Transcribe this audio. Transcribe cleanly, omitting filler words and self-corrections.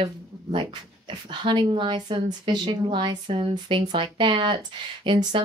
Like hunting license, fishing license, things like that. In some